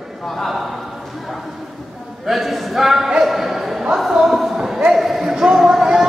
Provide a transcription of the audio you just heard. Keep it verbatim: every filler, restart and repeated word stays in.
Hey, muscle. Hey, control one hand.